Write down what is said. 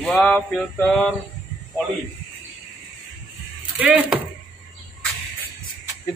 Dua filter oli. Oke.